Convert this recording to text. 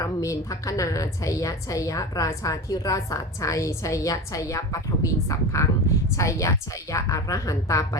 Brahmendagaṇā, jaya jaya rājādhirājasājjai, jaya jaya paṭhaviṃ sabbaṃ, jaya jaya arahantā.